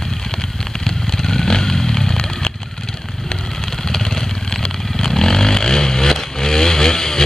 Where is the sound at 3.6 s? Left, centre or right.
Centre.